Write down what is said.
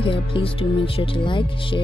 Here, please do make sure to like, share.